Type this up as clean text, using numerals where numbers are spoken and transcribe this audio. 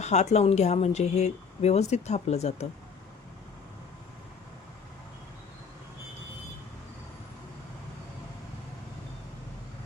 हात लावून घ्या, म्हणजे हे व्यवस्थित थापलं जातं.